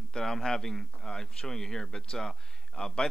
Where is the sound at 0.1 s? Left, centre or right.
Centre.